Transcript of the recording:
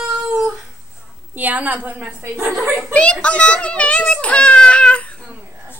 Yeah, I'm not putting my face in it. People of America! Oh my gosh.